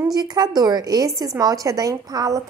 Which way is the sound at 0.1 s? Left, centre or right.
Right.